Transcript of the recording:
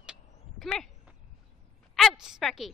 Come here. Ouch, Sparky.